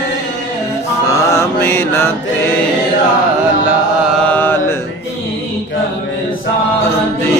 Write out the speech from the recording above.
सामना तेरा लाल।